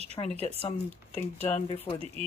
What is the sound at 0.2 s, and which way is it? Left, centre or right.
Speech, left.